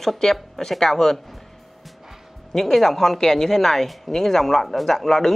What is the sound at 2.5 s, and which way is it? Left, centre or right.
Speech, centre.